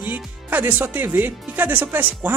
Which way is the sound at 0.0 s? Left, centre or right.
Right.